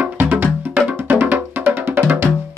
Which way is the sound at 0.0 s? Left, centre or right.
Right.